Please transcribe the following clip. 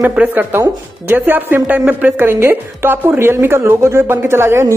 में प्रेस करता हूं। जैसे आप सेम टाइम में प्रेस करेंगे तो आपको Realme का लोगो जो है बन के चला जाएगा।